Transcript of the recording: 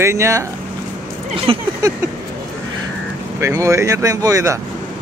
കഴിഞ്ഞാ ട്രെയിൻ പോയി കഴിഞ്ഞാ ട്രെയിൻ പോയതാ.